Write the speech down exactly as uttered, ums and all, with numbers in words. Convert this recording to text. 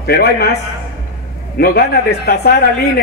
Pero hay más. Nos van a destazar al I N E.